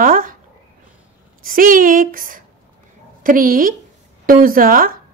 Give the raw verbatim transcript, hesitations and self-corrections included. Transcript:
Six. Three twos.